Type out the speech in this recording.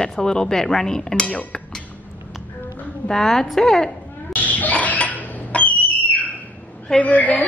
That's a little bit runny in the yolk. That's it. Hey, Ruben.